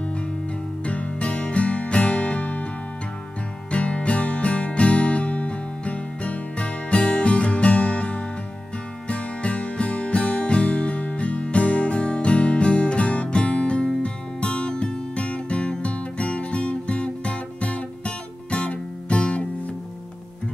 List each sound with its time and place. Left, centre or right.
0.8 s music: left
3.7 s music: left